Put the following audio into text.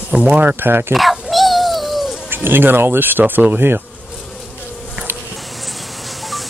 A wire packet. Help me! You got all this stuff over here.